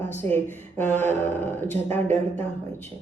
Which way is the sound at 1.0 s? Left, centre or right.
Centre.